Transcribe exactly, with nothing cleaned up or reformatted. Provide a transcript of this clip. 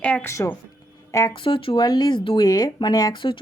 একশো একশো চুয়াল্লিশ দুয়ে মানে একশো।